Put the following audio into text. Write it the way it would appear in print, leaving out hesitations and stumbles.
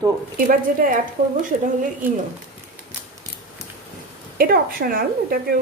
তো এবার যেটা অ্যাড করব সেটা হলো ইনো। এটা অপশনাল, এটা কেউ